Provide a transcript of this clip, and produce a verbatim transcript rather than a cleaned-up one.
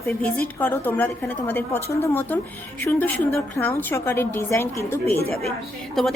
Visit করো। তোমরা এখানে তোমাদের পছন্দ মতন সুন্দর সুন্দর ক্রাউন চকারের ডিজাইন কিন্তু পেয়ে যাবে তোমাদের।